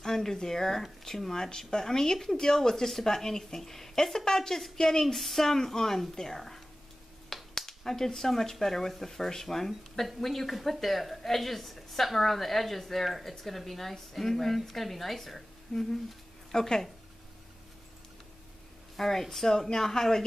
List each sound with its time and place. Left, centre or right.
0.0 s a sound: centre
0.4 s a woman's voice: centre
5.0 s a woman's voice: centre
9.7 s a woman's voice: centre
18.9 s a woman's voice: centre